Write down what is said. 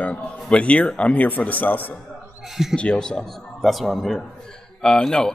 But here, I'm here for the salsa. GeoSalsa. That's why I'm here. No,